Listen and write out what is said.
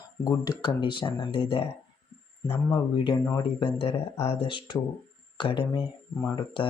Good ಕಂಡೀಷನ್ನಲ್ಲಿದೆ. ನಮ್ಮ video ನೋಡಿ ಬಂದರೆ ಆದಷ್ಟು ಕಡಿಮೆ ಮಾಡುತ್ತಾರೆ.